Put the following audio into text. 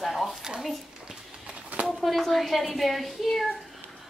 That off for me. We'll put his little teddy bear here.